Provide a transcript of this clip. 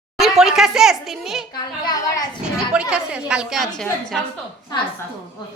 পরীক্ষা শেষ তিন্নি? তিন্নির পরীক্ষা শেষ, কালকে আছে। আচ্ছা।